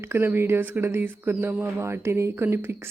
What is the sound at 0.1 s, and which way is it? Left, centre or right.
Speech, right.